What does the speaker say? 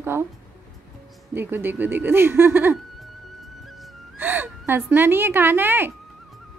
खाओ, देखो देखो देखो देखो। हंसना नहीं है, खाना है।